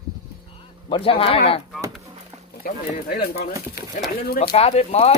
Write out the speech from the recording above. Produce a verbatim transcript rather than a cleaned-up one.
Bên sáng hai nè. Còn sống thì thấy lên con nữa. Để mạnh lên luôn đi. Bắt cá tiếp mới.